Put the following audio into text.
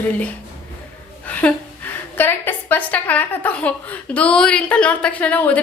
ಇಲ್ಲಿ ಕರೆಕ್ಟ್ ಸ್ಪಷ್ಟ ಕಾಣಕತ್ತಾವ. ದೂರಿಂದ ನೋಡಿದ ತಕ್ಷಣ.